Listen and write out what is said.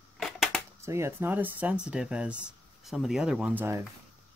So yeah, it's not as sensitive as some of the other ones I've